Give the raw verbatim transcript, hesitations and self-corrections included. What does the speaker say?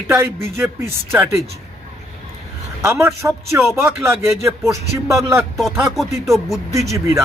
এটাই BJP strategy. আমার সবচেয়ে অবাক লাগে যে পশ্চিমবাংলার তথাকথিত বুদ্ধিজীবীরা।